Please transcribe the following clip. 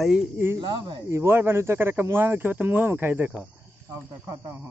ई बड़ बनी तो करे के मुंह में खेब त मुंह में खाई देखो। अब तो खत्म।